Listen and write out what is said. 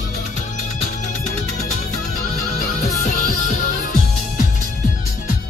(no speech)